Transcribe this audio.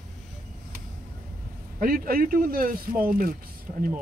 Are you doing the small milks anymore?